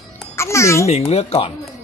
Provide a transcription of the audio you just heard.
อันไหน หมิงหมิงเลือกก่อน